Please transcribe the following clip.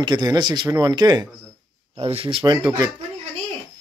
के थियो होइन? 6.1K, अहिले 6.2K। पनि खाने।